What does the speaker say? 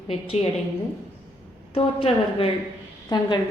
வெற்றியடைந்து, தோற்றவர்கள் தங்கள்.